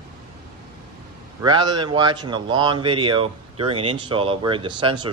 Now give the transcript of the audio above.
Rather than watching a long video during an install of where the sensors